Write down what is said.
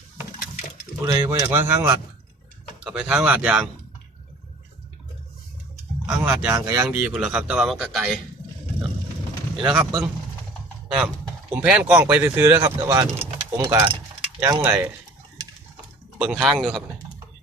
ผู้ใดบ่อยากมาทางลัด ก็ไปทางลาดยาง ทางลาดยางก็ยังดีพุ่นละครับ แต่ว่ามันก็ไกล นี่นะครับเบิ้ง น้ำผมแพนกล้องไปซื้อๆแล้วครับ แต่ว่าผมก็ยังไง เบิ่งทางอยู่ครับเนี่ย